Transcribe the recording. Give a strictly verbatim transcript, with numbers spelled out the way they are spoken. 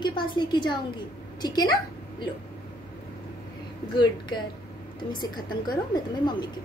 के पास लेके जाऊंगी, ठीक है ना? लो, गुड गर्ल, तुम इसे खत्म करो, मैं तुम्हें मम्मी के।